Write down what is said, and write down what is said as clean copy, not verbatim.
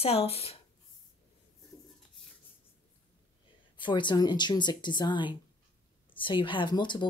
Itself for its own intrinsic design. So you have multiple